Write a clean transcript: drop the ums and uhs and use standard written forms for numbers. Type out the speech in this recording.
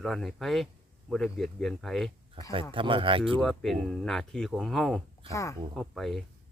ร้อนให้ไผบ่ได้เบียดเบียนไผ ครับ ไปทำมาหากิน ถือว่าเป็นหน้าที่ของเฮา ครับปู่ เฮาไป